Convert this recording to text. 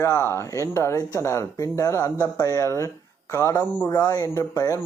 என்று அழைத்தனர். பின்னர் அந்த பெயர் காடம்புழா என்று பெயர்.